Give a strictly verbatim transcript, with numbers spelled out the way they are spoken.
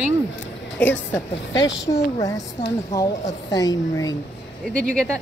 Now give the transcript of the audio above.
It's the Professional Wrestling Hall of Fame ring. Did you get that?